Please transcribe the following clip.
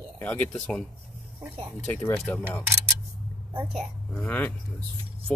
Here, I'll get this one. Okay. You take the rest of them out. Okay. All right. There's four.